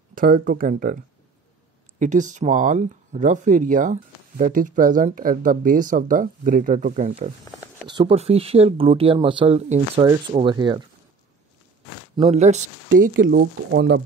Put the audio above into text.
Third trochanter. It is small, rough area that is present at the base of the greater trochanter. Superficial gluteal muscle inserts over here. Now let's take a look on the